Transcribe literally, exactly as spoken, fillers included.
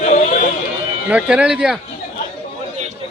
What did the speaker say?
ನಾವು ಕೆರೆ ಹೇಳಿದ್ಯಾ?